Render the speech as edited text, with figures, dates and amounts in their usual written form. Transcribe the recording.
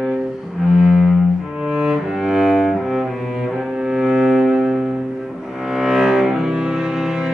(no speech)